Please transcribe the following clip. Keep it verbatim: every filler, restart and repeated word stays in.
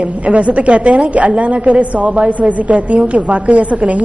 वैसे तो कहते हैं ना कि अल्लाह ना करे सौ बार, इस वजह से कहती हूँ कि वाकई ऐसा नहीं।